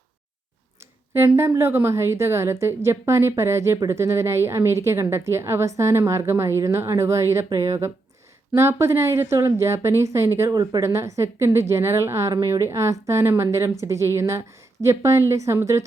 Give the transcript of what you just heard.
രണ്ടാം ലോക മഹായുദ്ധകാലത്ത് ജപ്പാനെ പരാജയപ്പെടുത്തുന്നതിനായി അമേരിക്ക കണ്ടെത്തിയ അവസാന മാർഗമായിരുന്നു അണുവായുധ പ്രയോഗം. 40,000-ത്തോളം ജാപ്പനീസ് സൈനികർ ഉൾപ്പെടുന്ന സെക്കൻഡ് ജനറൽ ആർമിയുടെ ആസ്ഥാന മന്ദിരം സ്ഥിതി ചെയ്യുന്ന ജപ്പാനിലെ സമുദ്ര.